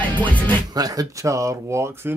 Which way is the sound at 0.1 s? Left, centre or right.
Left.